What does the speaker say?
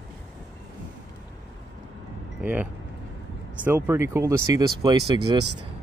Yeah, still pretty cool to see this place exist.